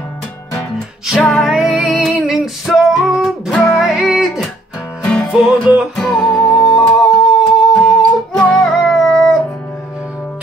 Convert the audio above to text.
Shining so bright for the whole world.